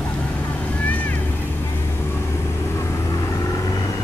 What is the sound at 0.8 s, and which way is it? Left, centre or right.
Boat, left.